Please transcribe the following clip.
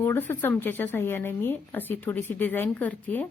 थोडंसं चमच्याच्या साह्याने मी अशी थोडीशी डिझाईन करते.